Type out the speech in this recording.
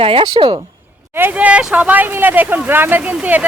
আসো। এই যে সবাই মিলে দেখুন গ্রামের কিন্তু এটা।